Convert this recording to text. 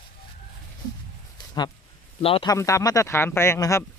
ครับ เราทำตามมาตรฐานแปลงนะครับ